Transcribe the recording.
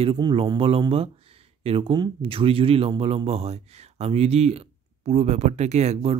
এরকম লম্বা লম্বা, এরকম ঝুড়ি ঝুড়ি লম্বা লম্বা হয়। আমি যদি পুরো ব্যাপারটাকে একবার।